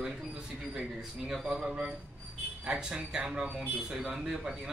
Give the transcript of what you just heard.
Welcome to City Bikers. நீங்கள் பார்க்குற action camera mount. So இது வந்து பார்த்தீங்கன்னா